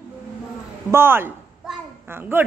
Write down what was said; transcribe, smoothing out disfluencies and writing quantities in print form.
Ball. Good.